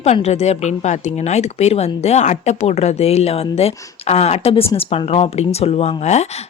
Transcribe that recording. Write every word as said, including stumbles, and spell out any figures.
பண்ணுறது அப்படின்னு பார்த்தீங்கன்னா, இதுக்கு பேர் வந்து அட்டை போடுறது, இல்லை வந்து அட்டை பிஸ்னஸ் பண்ணுறோம் அப்படின்னு சொல்லுவாங்க.